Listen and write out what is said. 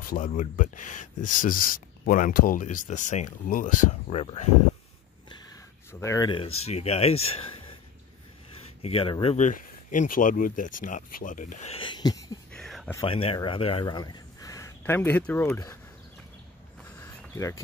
Floodwood, but this is what I'm told is the St. Louis River. So there it is, you guys. You got a river in Floodwood that's not flooded. I find that rather ironic. Time to hit the road. Get our